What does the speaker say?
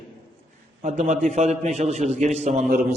Madde madde ifade etmeye çalışırız geniş zamanlarımız.